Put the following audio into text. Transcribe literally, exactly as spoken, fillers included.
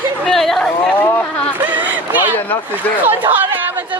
เหนื่อยแล้ว อ๋อ ขออย่าน็อกซิเจอร์ คนทอแรงมันจะ